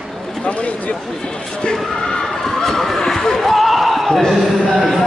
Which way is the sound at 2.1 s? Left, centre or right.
Centre.